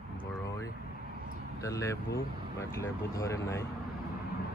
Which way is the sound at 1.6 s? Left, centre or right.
Centre.